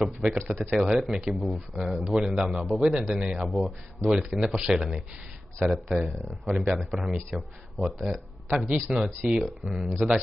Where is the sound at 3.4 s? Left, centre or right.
Centre.